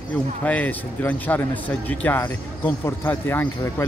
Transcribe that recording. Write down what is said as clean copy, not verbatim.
Un paese, di lanciare messaggi chiari, confortati anche da quelli.